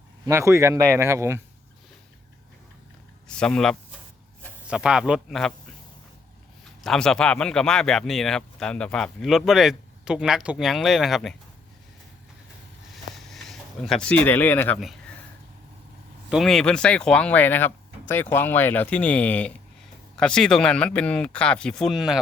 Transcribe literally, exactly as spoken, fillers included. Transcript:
มาคุยกันได้นะครับผม สำหรับ สภาพรถนะครับ ตามสภาพมันก็มาแบบนี้นะครับ ตามสภาพรถไม่ได้ทุกนักทุกหยังเลยนะครับนี่ เพิ่นขัดซี่ได้เลยนะครับนี่ ตรงนี้เพิ่นใส่ขวางไว้นะครับใส่ขวางไว้แล้วที่นี่ ขัดซี่ตรงนั้นมันเป็นคราบขี้ฝุ่นนะครับ